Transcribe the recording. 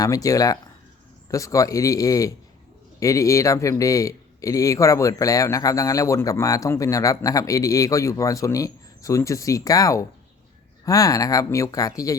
าไม่เจอแล้ว ทดสอบ ADA ADA ตาม frame day ADA ก็ระเบิดไปแล้วนะครับ ดังนั้นแล้ววนกลับมาต้องเป็นแนวรับนะครับ ADA ก็อยู่ประมาณโซนนี้ 0.495 นะครับ มีโอกาสที่จะ